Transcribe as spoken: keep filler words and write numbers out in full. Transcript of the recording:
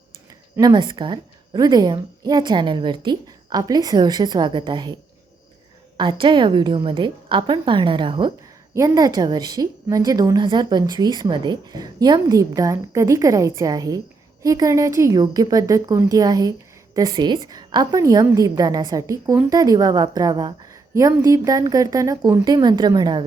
नमस्कार, हृदयम या चॅनलवरती आपले सहर्ष स्वागत आहे. आजच्या या व्हिडिओमध्ये आपण पाहणार आहोत यंदाच्या वर्षी म्हणजे दोन हजार पंचवीसमध्ये यमदीपदान कधी करायचे आहे, हे करण्याची योग्य पद्धत कोणती आहे, तसेच आपण यमदीपदानासाठी कोणता दिवा वापरावा, यमदीपदान करताना कोणते मंत्र म्हणावे.